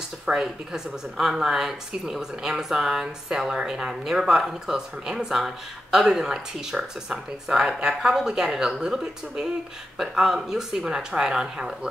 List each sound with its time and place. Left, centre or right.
0.3 s speech: right
1.1 s speech: centre